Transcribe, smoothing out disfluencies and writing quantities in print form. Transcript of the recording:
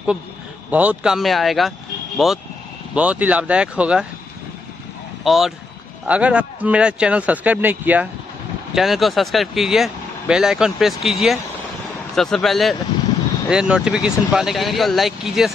आपको बहुत काम में आएगा, बहुत बहुत ही लाभदायक होगा। और अगर आप मेरा चैनल सब्सक्राइब नहीं किया, चैनल को सब्सक्राइब कीजिए, bell icon press कीजिए सबसे पहले ये नोटिफिकेशन पाने के लिए, लाइक कीजिए।